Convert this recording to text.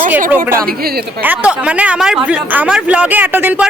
Programme এত মানে আমার ভ্লগে এতদিন পর।